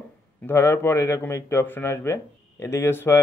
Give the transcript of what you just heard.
ধরার পর এরকম একটি অপশন আসবে। এদিকে সোয়াইপ।